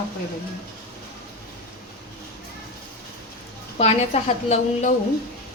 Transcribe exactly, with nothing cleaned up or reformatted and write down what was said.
पाण्याचा हात लावून लावून.